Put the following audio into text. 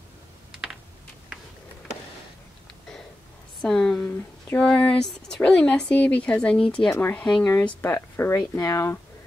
Some drawers. It's really messy because I need to get more hangers, but for right now,